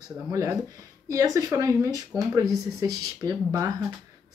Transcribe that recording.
Você dá uma olhada. E essas foram as minhas compras de CCXP barra.